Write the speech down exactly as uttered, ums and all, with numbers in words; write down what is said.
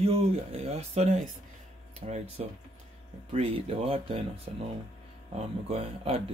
Yo, you're so nice. Alright, so I preheat the water, you know. So now I'm going to add.